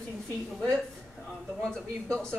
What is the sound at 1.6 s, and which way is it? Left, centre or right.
Speech, centre.